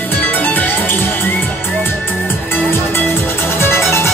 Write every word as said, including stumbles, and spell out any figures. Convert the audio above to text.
Бәхетле.